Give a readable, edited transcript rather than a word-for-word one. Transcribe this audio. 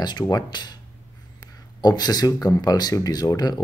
As to what obsessive compulsive disorder.